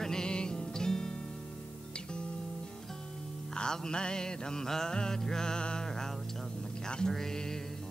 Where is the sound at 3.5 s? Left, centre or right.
Centre.